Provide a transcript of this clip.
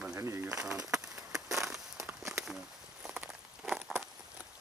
Mein Handy hingetan. Ja.